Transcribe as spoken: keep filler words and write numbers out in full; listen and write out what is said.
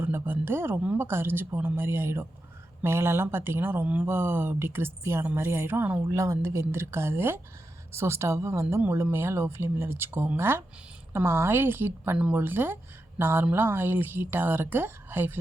உருண்டை வந்து ரொம்ப கரிஞ்சு போன மாதிரி ஆகிடும். மேலெல்லாம் பார்த்திங்கன்னா ரொம்ப அப்படி கிறிஸ்பியான மாதிரி ஆகிடும். ஆனால் உள்ளே வந்து வெந்திருக்காது. ஸோ ஸ்டவ்வை வந்து முழுமையாக லோ ஃப்ளேமில் வச்சுக்கோங்க. நம்ம ஆயில் ஹீட் பண்ணும்பொழுது நார்மலாக ஆயில் ஹீட் ஆகிறதுக்கு ஹை.